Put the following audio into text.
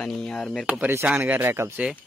नहीं यार, मेरे को परेशान कर रहा है कब से।